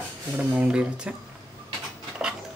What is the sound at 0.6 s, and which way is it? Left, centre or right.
Speech, centre.